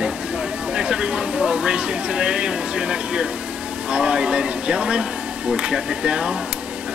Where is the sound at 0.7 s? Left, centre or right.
Right.